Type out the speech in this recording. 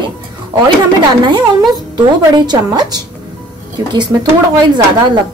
Oil हमें डालना है ऑलमोस्ट 2 बड़े चम्मच, क्योंकि इसमें थोड़ा ऑयल ज्यादा लगता।